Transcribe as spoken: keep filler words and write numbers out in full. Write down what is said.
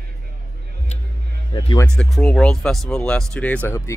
If you went to the Cruel World Festival the last two days, I hope that you